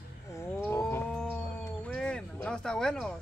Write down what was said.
Oh, bueno. No, está bueno.